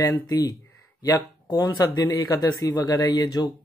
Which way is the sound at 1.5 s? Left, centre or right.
Left.